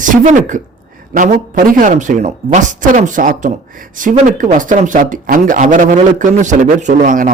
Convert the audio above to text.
சிவனுக்கு நாம பரிகாரம் செய்யணும், வஸ்திரம் சாத்தணும். சிவனுக்கு வஸ்திரம் சாத்தி அங்கே அவரவர்களுக்குன்னு சில பேர் சொல்லுவாங்க, நான்